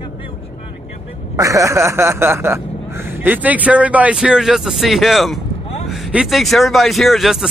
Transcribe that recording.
He thinks everybody's here just to see him. He thinks everybody's here just to